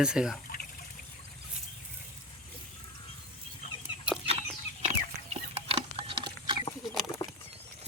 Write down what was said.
গেছে গা।